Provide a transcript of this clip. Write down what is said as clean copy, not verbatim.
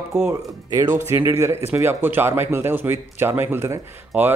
आपको Airdopes 300 की तरह इसमें भी आपको 4 माइक मिलते हैं, उसमें भी 4 माइक मिलते थे। और